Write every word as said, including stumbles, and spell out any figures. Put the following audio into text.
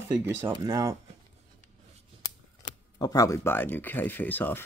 Figure something out. I'll probably buy a new kite face off.